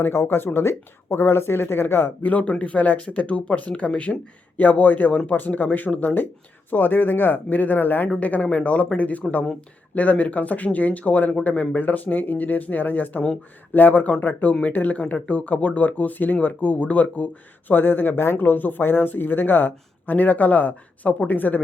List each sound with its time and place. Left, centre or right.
0.0 s speech: left
2.4 s speech: left
8.2 s speech: left
17.7 s speech: left